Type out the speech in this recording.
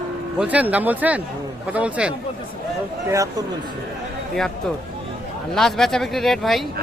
বলছেন দাম বলছেন? কত বলছেন? 73 বলছি। 73। আর লাস্ট বেচা বিক্রি রেট ভাই?